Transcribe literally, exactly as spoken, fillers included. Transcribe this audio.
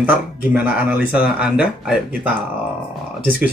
Ntar gimana analisa Anda? Ayo kita uh, diskusi.